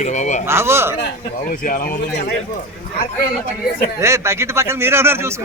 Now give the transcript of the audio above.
బాబు. బాబు, చాలా మంది ఉన్నారు. ఏ బకెట్ పక్కన మీరే ఉన్నారు, చూసుకో.